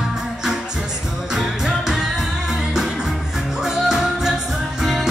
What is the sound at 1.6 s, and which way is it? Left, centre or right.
Music, centre.